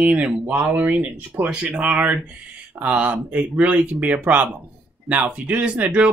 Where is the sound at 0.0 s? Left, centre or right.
Right.